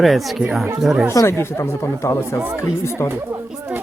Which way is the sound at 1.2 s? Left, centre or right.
Left.